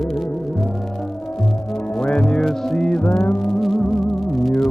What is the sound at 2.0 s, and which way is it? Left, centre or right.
Music, centre.